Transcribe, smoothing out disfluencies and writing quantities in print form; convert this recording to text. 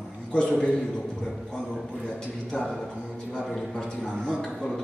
In questo periodo, oppure quando poi le attività della Community Library ripartiranno, anche quello.